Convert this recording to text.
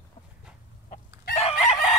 (no speech)